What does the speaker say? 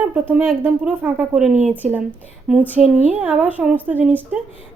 প্রথমে একদম পুরো ফাঁকা করে নিয়েছিলাম, মুছে নিয়ে আবার সমস্ত জিনিসটা।